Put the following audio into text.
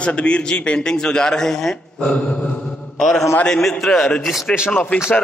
सतबीर जी paintings लगा रहे हैं और हमारे मित्र रजिस्ट्रेशन ऑफिसर।